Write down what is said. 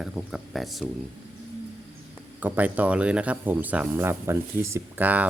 นะครับผมกับ 80 ก็ไปต่อเลยนะครับผมสำหรับวันที่ 19